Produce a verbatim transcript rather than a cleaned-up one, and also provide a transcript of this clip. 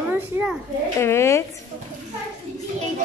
Evet.